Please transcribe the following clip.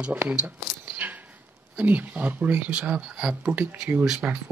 सक्नुहुन्छ। अनि अर्को रहेको छ protect your smartphone.